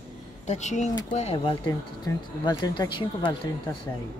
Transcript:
35 e va al 35, va al 36.